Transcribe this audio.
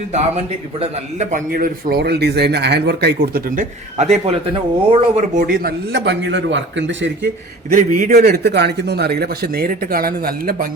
ദാമന്റെ ഇവിടെ നല്ല ഭംഗിയുള്ള ഒരു floral design hand വർക്കായി കൊടുത്തിട്ടുണ്ട്. അതേപോലെ തന്നെ all over body നല്ല ഭംഗിയുള്ള ഒരു വർക്ക് ഉണ്ട്. ശരിക്ക് ഇതിൽ വീഡിയോയിൽ എടുത്ത് കാണിക്കുന്നു അറിയില്ല, പക്ഷെ നേരിട്ട് കാണാൻ നല്ല ഭംഗി.